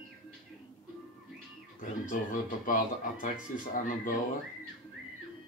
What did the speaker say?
Ik ben het over bepaalde attracties aan het bouwen.